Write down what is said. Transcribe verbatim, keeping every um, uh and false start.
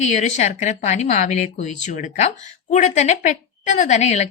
ഈ ഒരു ശർക്കര പാനി മാവിലേക്ക് ഒഴിച്ചു കൊടുക്കാം. കൂടെ തന്നെ പെട്ടെന്ന് തന്നെ ഇളക്കി.